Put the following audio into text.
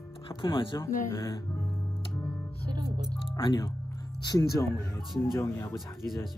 하품하죠? 네. 싫은 거죠. 아니요. 진정해, 진정해 하고 자기 자신.